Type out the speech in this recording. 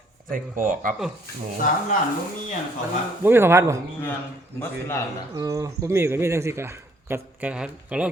ไส้กรอกกับหมู สามร้านบ่มีอันข้าวผัด บ่มีข้าวผัดบ่ แม่น หมดร้านละ เออ บ่มีก็มีจังซี่ก็ลอง